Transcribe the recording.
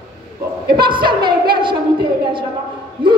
E pa sèlman ebèje nou te ebèje non. Nou.